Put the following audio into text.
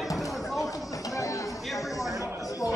The result of this match is everyone.